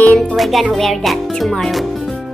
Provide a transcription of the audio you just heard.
And we're gonna wear that tomorrow.